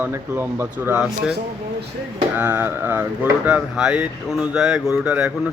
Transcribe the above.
অনেক লম্বা চূড়া আছে। আর গরুটার হাইট অনুযায়ী গরুটার এখনো।